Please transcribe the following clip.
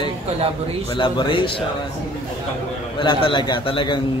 Collaboration. Collaboration. Wala talaga. Talagang.